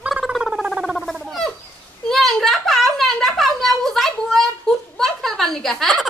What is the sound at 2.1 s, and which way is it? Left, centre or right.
A woman's voice, centre.